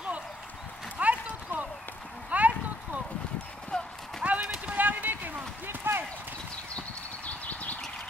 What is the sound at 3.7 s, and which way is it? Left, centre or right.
Clip-clop, centre.